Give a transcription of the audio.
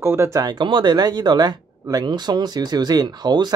高得滯。咁我哋咧呢度咧擰鬆少少先，好。